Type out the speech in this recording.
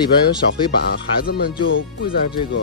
里边有小黑板，孩子们就跪在这个。